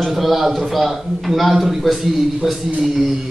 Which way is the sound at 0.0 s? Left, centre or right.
Centre.